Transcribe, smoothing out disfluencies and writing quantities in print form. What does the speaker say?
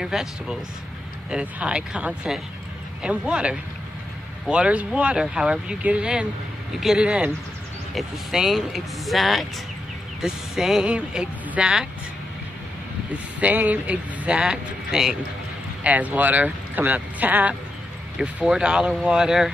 Your vegetables that is high content in water. Water is water. However you get it in, you get it in. It's the same exact thing as water coming out the tap, your $4 water.